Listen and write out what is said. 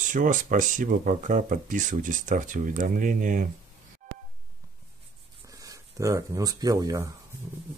Все, спасибо, пока. Подписывайтесь, ставьте уведомления. Так, не успел я.